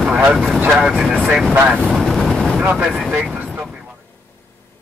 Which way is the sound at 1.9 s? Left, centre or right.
Centre.